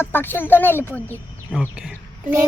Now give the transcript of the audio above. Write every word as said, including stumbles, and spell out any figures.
పక్షులతోనే వెళ్ళిపోద్ది. ఓకే.